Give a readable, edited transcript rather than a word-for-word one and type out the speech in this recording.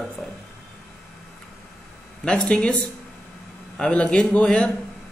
File. Next thing is, I will again go here.